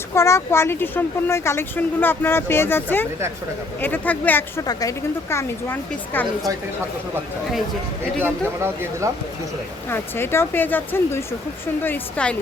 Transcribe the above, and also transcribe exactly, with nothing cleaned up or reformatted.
করা কোয়ালিটি সম্পন্ন এই কালেকশনগুলো আপনারা পেয়ে যাচ্ছেন। এটা একশো টাকা। এটা থাকবে একশো টাকা। এটা কিন্তু কামিজ, ওয়ান পিস কামিজ। ছয় থেকে সাত বছর বাচ্চা। এই যে এটা কিন্তু দিয়ে দিলাম দুশো টাকা। আচ্ছা, এটাও পেয়ে যাচ্ছেন দুইশো। খুব সুন্দর স্টাইল।